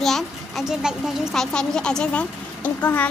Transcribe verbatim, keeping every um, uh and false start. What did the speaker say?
है। अब जो इधर जो साइड साइड में जो एजेस हैं इनको हम।